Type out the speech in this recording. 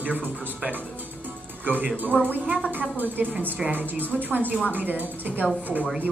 Different perspective. Go ahead, Lori. Well, we have a couple of different strategies. Which ones do you want me to go for? You